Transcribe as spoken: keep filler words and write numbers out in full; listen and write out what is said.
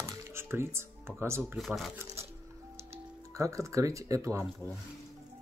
Шприц, показываю препарат. Как открыть эту ампулу?